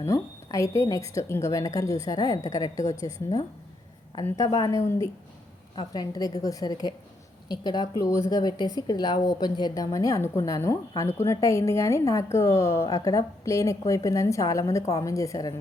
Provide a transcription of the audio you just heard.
అయితే నెక్స్ట్ ఇంకా వెనకాల చూసారా ఎంత కరెక్ట్గా వచ్చేసిందో, అంతా బాగానే ఉంది. ఆ ఫ్రంట్ దగ్గరికి వచ్చేసరికి ఇక్కడ క్లోజ్గా పెట్టేసి ఇక్కడ ఇలా ఓపెన్ చేద్దామని అనుకున్నాను. అనుకున్నట్టు అయింది, కానీ నాకు అక్కడ ప్లేన్ ఎక్కువైపోయిందని చాలామంది కామెంట్ చేశారనమాట.